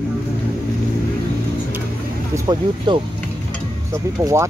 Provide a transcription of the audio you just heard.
It's for YouTube, so people watch.